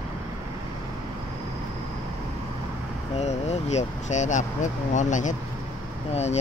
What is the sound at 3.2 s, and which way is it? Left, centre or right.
Speech, left.